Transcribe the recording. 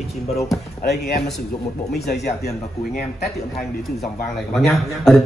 X9 Pro. Ở đây thì em sử dụng một bộ mic dây rẻ tiền và cùng anh em test âm thanh đến từ dòng vang này các bác nhá.